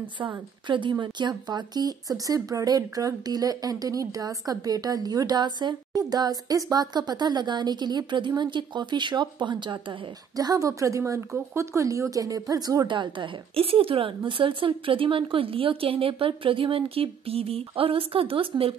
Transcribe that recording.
इंसान प्रद्युमन क्या वाकई सबसे बड़े ड्रग डीलर एंटनी दास का बेटा लियो दास है? दास इस बात का पता लगाने के लिए प्रद्युमन के कॉफी शॉप पहुंच जाता है, जहां वो प्रद्युमन को खुद को लियो कहने पर जोर डालता है। इसी दौरान मुसलसल प्रद्युमन को लियो कहने पर प्रद्युमन की बीवी और उसका दोस्त मिलकर।